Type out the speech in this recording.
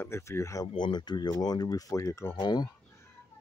If you want to do your laundry before you go home.